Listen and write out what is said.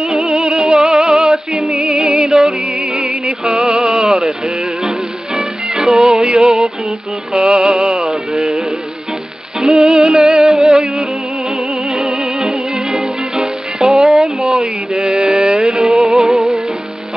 麗し緑に晴れてそよ吹く風胸を揺る思い出の。